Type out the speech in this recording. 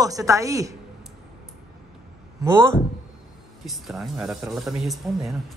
Você tá aí? Mô? Que estranho, era pra ela tá me respondendo.